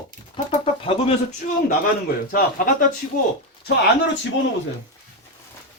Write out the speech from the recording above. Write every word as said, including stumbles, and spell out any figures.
탁탁탁 박으면서 쭉 나가는 거예요. 자, 박았다 치고 저 안으로 집어넣어 보세요.